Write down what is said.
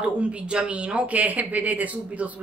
Un pigiamino che vedete subito.